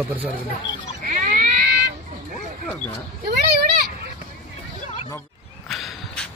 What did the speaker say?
பெருசாக இருக்குது. ഇവിടെ.